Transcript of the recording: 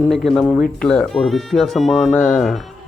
இன்றைக்கி நம்ம வீட்டில் ஒரு வித்தியாசமான.